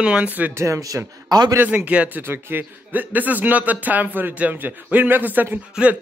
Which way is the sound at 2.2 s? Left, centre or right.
Right.